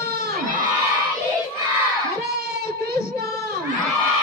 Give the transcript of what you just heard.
Hare Krishna.